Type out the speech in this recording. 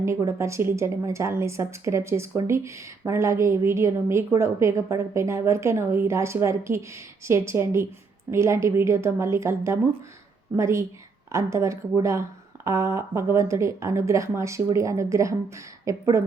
అన్నీ కూడా పరిశీలించండి. మన ఛానల్ని సబ్స్క్రైబ్ చేసుకోండి. మనలాగే ఈ వీడియోను మీకు కూడా ఉపయోగపడకపోయినా ఎవరికైనా ఈ రాశి వారికి షేర్ చేయండి. ఇలాంటి వీడియోతో మళ్ళీ కలుద్దాము. మరి అంతవరకు కూడా ఆ భగవంతుడి అనుగ్రహం, ఆ శివుడి అనుగ్రహం ఎప్పుడు.